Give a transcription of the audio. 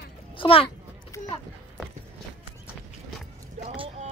Come on. Come on.